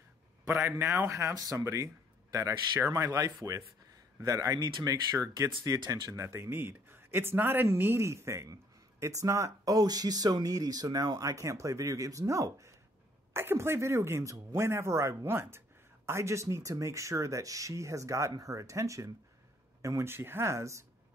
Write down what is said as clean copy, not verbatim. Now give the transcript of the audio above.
But I now have somebody that I share my life with that I need to make sure gets the attention that they need. It's not a needy thing. It's not, oh, she's so needy, so now I can't play video games. No, I can play video games whenever I want. I just need to make sure that she has gotten her attention. And when she has,